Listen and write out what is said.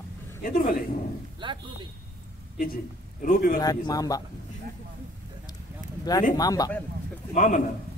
ಎದುರು ಬಲೆ. ಇಜ್ಜಿ Ruby. Black mamba, black mamba. ಮಾಮನ.